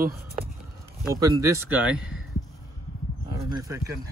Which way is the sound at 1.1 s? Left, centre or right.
Centre.